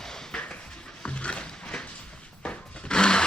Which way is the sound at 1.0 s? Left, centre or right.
Left.